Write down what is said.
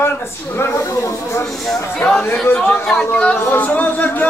Görmesin. Ya ne görecek Allah Allah. Ne olacak ya?